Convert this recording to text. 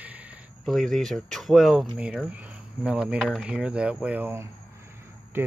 I believe these are 12 millimeter here that will do.